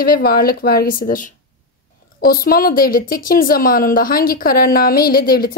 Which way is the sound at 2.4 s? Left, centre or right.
Left.